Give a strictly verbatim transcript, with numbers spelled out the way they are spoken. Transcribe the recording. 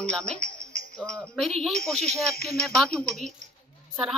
में। तो मेरी यही कोशिश है अब कि मैं बाकियों को भी सराह।